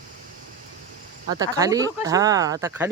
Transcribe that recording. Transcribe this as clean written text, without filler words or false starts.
आता खाली. उतरू कशी? हा, आता खाली.